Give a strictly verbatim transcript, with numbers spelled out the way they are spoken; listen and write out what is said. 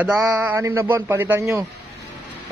Kada anim na buwan, palitan nyo.